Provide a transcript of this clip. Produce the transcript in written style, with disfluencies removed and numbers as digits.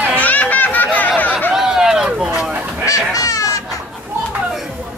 Attaboy.